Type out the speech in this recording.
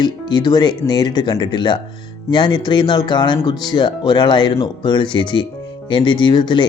ഇതുവരെ നേരിട്ട് കണ്ടിട്ടില്ല. ഞാൻ ഇത്രയും നാൾ കാണാൻ കൊതിച്ച ഒരാളായിരുന്നു പേളി ചേച്ചി. എന്റെ ജീവിതത്തിലെ.